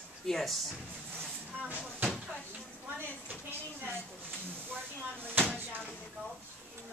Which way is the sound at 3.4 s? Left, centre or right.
Right.